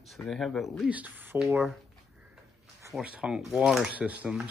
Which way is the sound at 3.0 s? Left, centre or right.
Centre.